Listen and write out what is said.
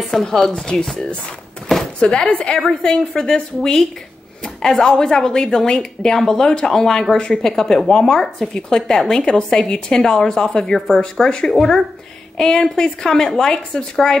Some Hugz juices. So that is everything for this week. As always, I will leave the link down below to online grocery pickup at Walmart. So if you click that link, it'll save you $10 off of your first grocery order. And please comment, like, subscribe.